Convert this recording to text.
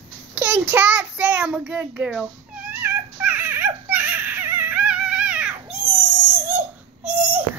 Can cats say I'm a good girl?